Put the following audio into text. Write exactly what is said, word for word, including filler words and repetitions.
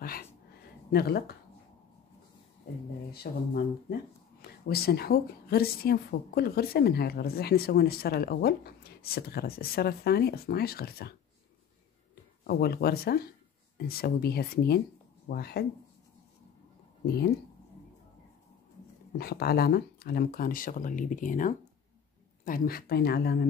راح نغلق الشغل مالتنا، وهسه نحوك غرزتين فوق كل غرزة من هاي الغرزة. إحنا سوينا السرة الأول ست غرز، السرة الثاني اثناعش غرزة. أول غرزة نسوي بيها اثنين، واحد، اثنين، ونحط علامة على مكان الشغل اللي بديناه. بعد ما حطينا علامة.